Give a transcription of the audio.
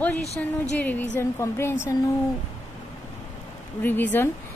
કમ્પોઝિશનનું જે revision, કોમ્પ્રિહેન્શનનું revision.